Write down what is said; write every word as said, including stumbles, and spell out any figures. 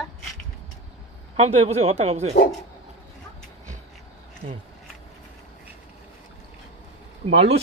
한 번 더 해보세요. 왔다 가보세요. 응. 말로.